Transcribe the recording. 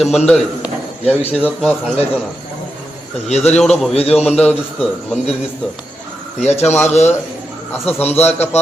मंडळ आहे याविषयी जर तुम्हाला सांगायचं ना, तर हे जर एवढं भव्य दिव्य मंडळ दिसतं, मंदिर दिसतं, तर याच्या मागं असं समजा का.